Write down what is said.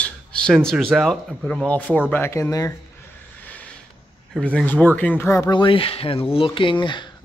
Sensors out. I put them all four back in there. Everything's working properly and looking